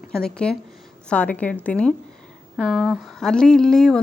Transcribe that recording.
ಅದಕ್ಕೆ ಸಾರಿ ಕೇಳ್ತೀನಿ. ಅಲ್ಲಿ ಇಲ್ಲಿ.